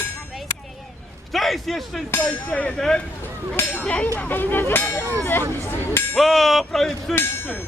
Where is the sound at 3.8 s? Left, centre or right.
Left.